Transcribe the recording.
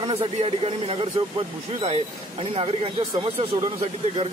करण्यासाठी या ठिकाणी मी नगरसेवक पद भूषवित आहे आणि नागरिकांच्या समस्या सोडवण्यासाठी ते गरजेचं.